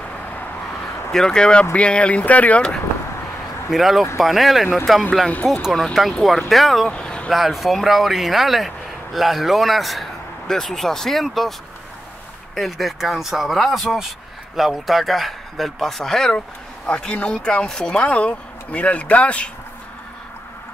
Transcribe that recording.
Quiero que veas bien el interior. Mira los paneles, no están blancuzcos, no están cuarteados. Las alfombras originales, las lonas de sus asientos, el descansabrazos, la butaca del pasajero. Aquí nunca han fumado. Mira el dash.